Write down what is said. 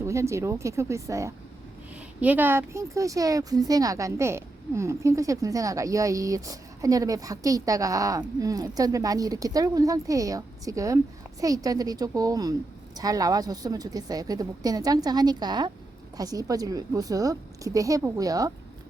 현재 이렇게 크고 있어요. 얘가 핑크쉘 군생아가인데, 핑크쉘 군생아가 이 아이 한여름에 밖에 있다가 잎장들 많이 이렇게 떨군 상태예요. 지금 새 잎장들이 조금 잘 나와줬으면 좋겠어요. 그래도 목대는 짱짱하니까 다시 이뻐질 모습 기대해 보고요.